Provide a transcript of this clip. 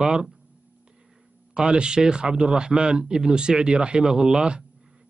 قال الشيخ عبد الرحمن ابن سعدي رحمه الله: